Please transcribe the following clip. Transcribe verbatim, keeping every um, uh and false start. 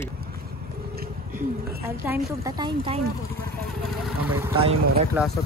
अरे टाइम तो बता, टाइम टाइम। हाँ भाई टाइम हो रहा है क्लास।